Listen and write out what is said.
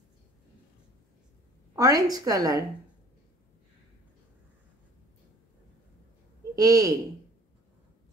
Orange color. A.